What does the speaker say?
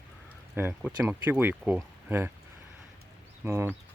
예, 꽃이 막 피고 있고, 예, 뭐.